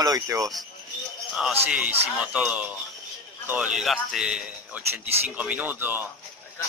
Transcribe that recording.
Lo viste vos? No, sí, hicimos todo el gaste, 85 minutos.